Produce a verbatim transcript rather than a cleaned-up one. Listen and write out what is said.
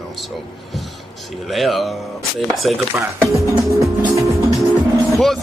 So see you later. Say, say goodbye. Pause.